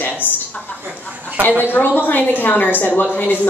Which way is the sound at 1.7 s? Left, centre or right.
Left.